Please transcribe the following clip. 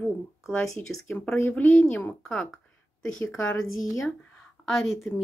Двум классическим проявлениям, как тахикардия, аритмия.